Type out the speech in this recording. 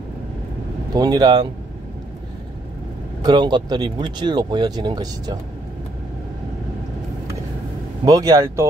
돈이란 그런 것들이 물질로 보여지는 것이죠. 먹이활동.